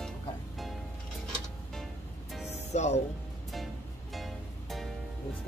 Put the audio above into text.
Okay. So, what's